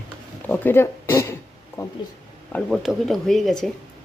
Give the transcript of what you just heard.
তরকারিটা কমপ্লিট, আলু পটল তরকারিটা হয়ে গেছে।